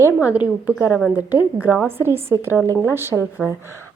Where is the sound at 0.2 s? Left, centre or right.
Centre.